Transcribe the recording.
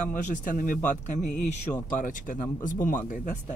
Жестяными банками и еще парочка там с бумагой, да, ставить.